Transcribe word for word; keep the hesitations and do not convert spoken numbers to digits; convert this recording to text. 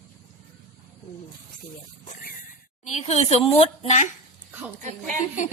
อืมเสียบ นี่คือสมมุตินะ ของจริง